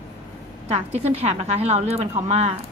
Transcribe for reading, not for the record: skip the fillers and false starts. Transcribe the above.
จากที่ขึ้นแถบนะคะ ให้เราเลือกเป็นคอมมา